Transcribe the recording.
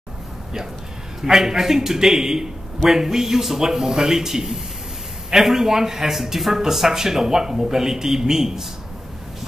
Yeah. I think today, when we use the word mobility, everyone has a different perception of what mobility means.